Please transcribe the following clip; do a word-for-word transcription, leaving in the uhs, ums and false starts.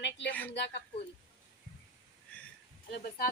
के लिए मुनगा का फूल। अरे बरसात।